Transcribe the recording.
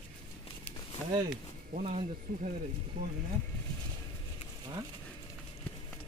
এই কোন আনন্দ সুখ হয়ে কিছু করবি না? হ্যাঁ।